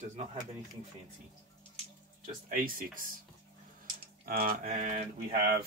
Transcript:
Does not have anything fancy. Just A6. And we have